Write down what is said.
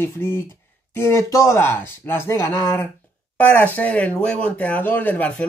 Flick tiene todas las de ganar para ser el nuevo entrenador del Barcelona.